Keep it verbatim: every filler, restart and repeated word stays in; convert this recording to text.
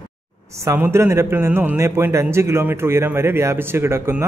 സമുദ്രനിരപ്പിൽ നിന്ന് ഒന്നേ പോയിന്റ് അഞ്ച് കിലോമീറ്റർ ഉയരം വരെ വ്യാപിച്ചു കിടക്കുന്ന.